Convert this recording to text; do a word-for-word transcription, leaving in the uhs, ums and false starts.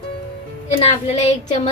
ते ना आपल्याला एक चमच.